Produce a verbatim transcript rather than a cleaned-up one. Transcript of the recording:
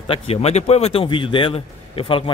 Tá aqui, ó. Mas depois vai ter um vídeo dela. Eu falo com mais.